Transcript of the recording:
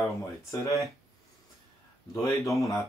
O mojej dcere, do jej domu na